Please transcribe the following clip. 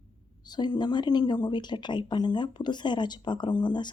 So இந்த மாதிரி நீங்கள் உங்கள் வீட்டில் ட்ரை பண்ணுங்கள். புதுசாக யாராச்சும் பார்க்குறவங்க இருந்தால்.